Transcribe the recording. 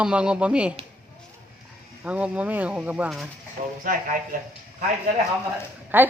ว่างบบ่มี ว่างบบ่มีของกระเบื้องนะ บอกลูกชายขายเกลือ ขายเกลือได้หอมมา ขาย